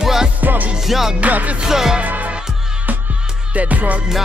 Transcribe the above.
Rush from these young nuts. It's up. That drunk.